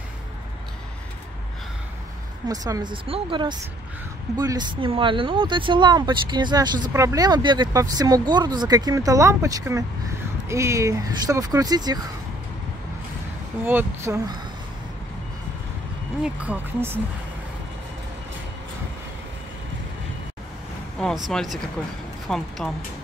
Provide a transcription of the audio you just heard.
Мы с вами здесь много раз были, снимали. Ну, вот эти лампочки, не знаю, что за проблема, бегать по всему городу за какими-то лампочками. И чтобы вкрутить их, вот, никак, не знаю. О, смотрите, какой фонтан.